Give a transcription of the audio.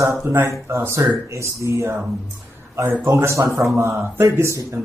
Tonight, sir, is our congressman from 3rd District ng